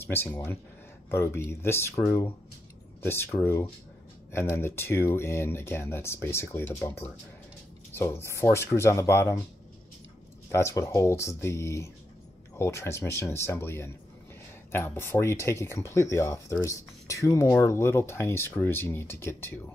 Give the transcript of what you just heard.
It's missing one, but it would be this screw, this screw, and then the two in, again, that's basically the bumper. So four screws on the bottom, that's what holds the whole transmission assembly in. Now, before you take it completely off, there's two more little tiny screws you need to get to.